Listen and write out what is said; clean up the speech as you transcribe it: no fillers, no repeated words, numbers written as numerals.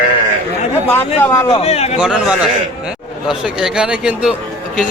বাচ্চা ভালো, গঠন ভালো আছে। হ্যাঁ? দর্শক, এখানে কিন্তু কিছু।